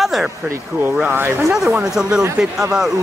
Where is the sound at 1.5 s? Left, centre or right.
Centre.